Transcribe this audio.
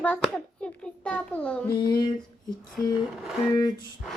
Başka bir sürpriz daha bulalım. 1, 2, 3,